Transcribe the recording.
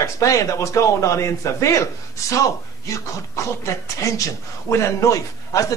Spain that was going on in Seville. So you could cut the tension with a knife as the